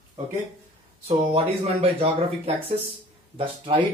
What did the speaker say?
Okay, so what is meant by geographic axis? The straight